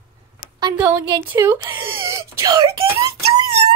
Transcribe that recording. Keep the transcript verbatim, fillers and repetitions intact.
I'm going into Target and Toys.